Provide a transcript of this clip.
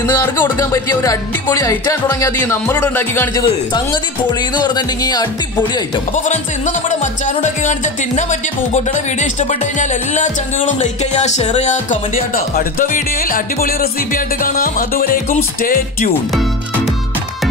വിരുന്നുകാർക്ക് കൊടുക്കാൻ പറ്റിയ ഒരു അടിപൊളി ഐറ്റം തുടങ്ങിയത് നമ്മളോട് ഉണ്ടാക്കി കാണിച്ചത്. സംഗതി പൊളി എന്ന് പറഞ്ഞിട്ടുണ്ടെങ്കിൽ അടിപൊളി ഐറ്റം. അപ്പൊ ഫ്രണ്ട്സ്, ഇന്ന് നമ്മുടെ മച്ചാനോടൊക്കെ കാണിച്ച തിന്നാൻ പറ്റിയ പൂക്കോട്ടയുടെ വീഡിയോ ഇഷ്ടപ്പെട്ടു കഴിഞ്ഞാൽ എല്ലാ ചങ്കുകളും ലൈക്ക് ചെയ്യാ, ഷെയർ ചെയ്യാ, കമന്റ് ചെയ്യാട്ടോ. അടുത്ത വീഡിയോയിൽ അടിപൊളി റെസിപ്പി ആയിട്ട് കാണാം. അതുവരേക്കും സ്റ്റേ ട്യൂൺ.